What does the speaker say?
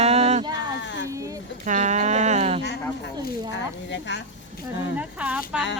ย่าชี ค่ะ เสือ นี่นะคะ สวัสดีนะคะป้า